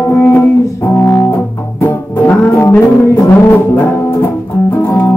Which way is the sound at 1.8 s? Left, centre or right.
Left.